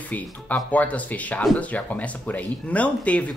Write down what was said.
Feito a portas fechadas, já começa por aí, não teve